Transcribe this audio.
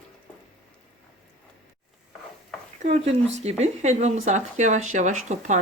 Gördüğünüz gibi helvamız artık yavaş yavaş toparlanıyor.